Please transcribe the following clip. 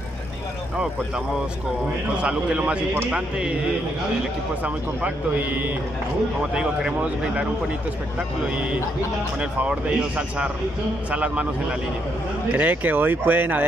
No, contamos con salud, que es lo más importante. El equipo está muy compacto y, como te digo, queremos brindar un bonito espectáculo y con el favor de ellos alzar las manos en la línea. ¿Cree que hoy pueden haber